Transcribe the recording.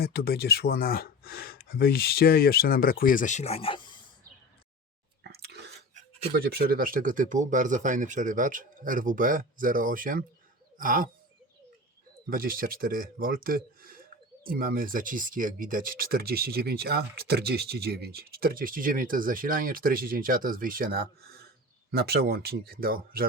Tu będzie szło na wyjście, jeszcze nam brakuje zasilania. Tu będzie przerywacz tego typu, bardzo fajny przerywacz RWB 08A 24 V i mamy zaciski, jak widać, 49A, 49. 49 to jest zasilanie, 49A to jest wyjście na przełącznik do żelaznego.